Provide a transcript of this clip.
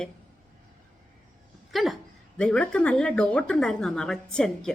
കണ്ടോ, ഇവിടൊക്കെ നല്ല ഡോട്ട് ഉണ്ടായിരുന്ന നിറച്ചെനിക്ക്.